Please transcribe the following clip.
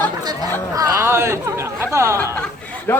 아, 좀 약하다. 야.